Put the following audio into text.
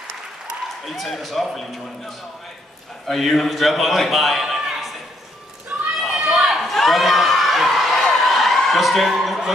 Are you taking us off or are you joining us? Are you grab the mic? By and I noticed it. Grab the mic. Yeah. Go stand.